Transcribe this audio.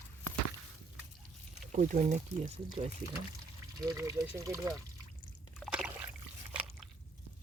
কই তো না কি আছে? জয় শ্রীরাম। জয় জয় জয় শঙ্কর।